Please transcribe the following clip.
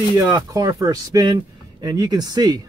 The car for a spin, and you can see